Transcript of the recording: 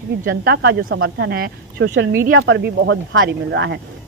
क्योंकि जनता का जो समर्थन है सोशल मीडिया पर भी बहुत भारी मिल रहा है।